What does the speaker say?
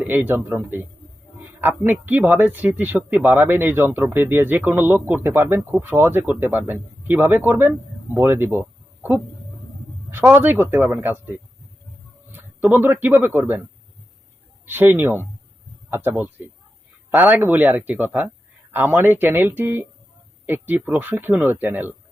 এই যন্ত্রটি। আপনি কিভাবে স্মৃতিশক্তি বাড়াবেন এই যন্ত্রটি দিয়ে যে কোনো লোক করতে পারবেন, খুব সহজে করতে পারবেন। কিভাবে করবেন বলে দিব, খুব সহজেই করতে পারবেন কাজটি। তো বন্ধুরা, কিভাবে করবেন সেই নিয়ম আচ্ছা বলছি। তার আগে বলি আরেকটি কথা, আমার এই চ্যানেলটি একটি প্রশিক্ষণীয় চ্যানেল।